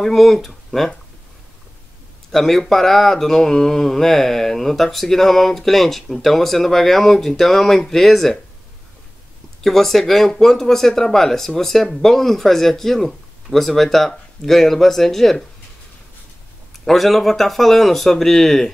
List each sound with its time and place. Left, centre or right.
0.0 s mantra: centre
2.3 s mantra: centre
9.6 s mantra: centre
16.8 s mantra: centre